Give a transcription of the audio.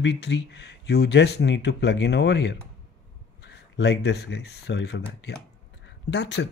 Be 3. You just need to plug in over here like this, guys. Sorry for that. Yeah, that's it.